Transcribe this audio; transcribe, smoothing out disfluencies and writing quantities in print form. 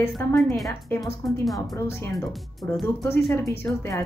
De esta manera hemos continuado produciendo productos y servicios de